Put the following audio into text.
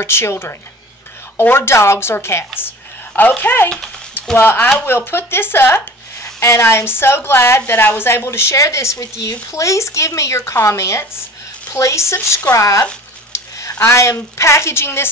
Children or dogs or cats. Okay, well, I will put this up, and I am so glad that I was able to share this with you. Please give me your comments. Please subscribe. I am packaging this.